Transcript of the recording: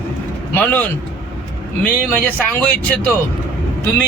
म्हणून मी म्हणजे सांगू इच्छितो, तुम्ही.